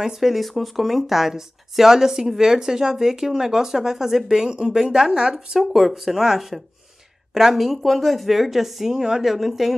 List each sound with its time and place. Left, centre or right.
0.2 s speech: centre
4.5 s a woman's voice: right
5.6 s speech: centre
8.9 s a woman's voice: centre
9.2 s speech: centre